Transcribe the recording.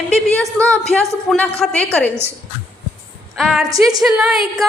એમબીબીએસનો અભ્યાસ પુના ખાતે કરેલ છે. આરજે છેલ્લા